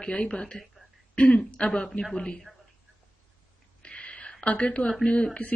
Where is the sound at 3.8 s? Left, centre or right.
Left.